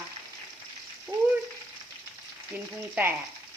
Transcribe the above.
อุ้ย กินพุงแตก